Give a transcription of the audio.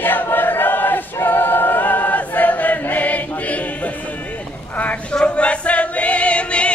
Яворочко зелененький, а що Василини.